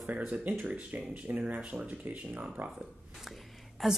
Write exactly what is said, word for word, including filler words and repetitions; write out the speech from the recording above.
Affairs at InterExchange, an international education nonprofit. As